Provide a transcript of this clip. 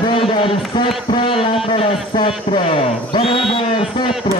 बैलगाडी 17, लामबडा 17, बराबर 17।